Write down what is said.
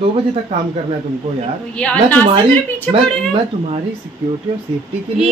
2 बजे तक काम करना है तुमको यार। ये मैं तुम्हारी सिक्योरिटी और सेफ्टी के लिए।